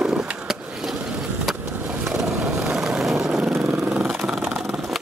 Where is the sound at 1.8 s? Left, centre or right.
Centre.